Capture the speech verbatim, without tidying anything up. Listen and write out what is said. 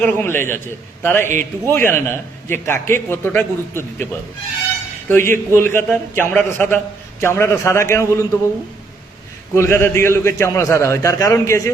রকম লেজ আছে। তারা এটুকুও জানে না যে কাকে কতটা গুরুত্ব দিতে পারবে। তো ওই যে কলকাতার চামড়াটা সাদা, চামড়াটা সাদা কেন বলুন তো বাবু? কলকাতার দিকে লোকের চামড়া সাদা হয়, তার কারণ কি আছে?